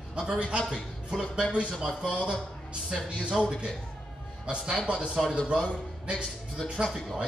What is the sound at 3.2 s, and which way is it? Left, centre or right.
A man's voice, right.